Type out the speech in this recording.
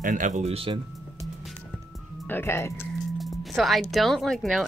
And evolution. Okay. So I don't like know